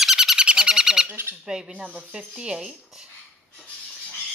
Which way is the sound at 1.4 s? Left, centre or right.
Centre.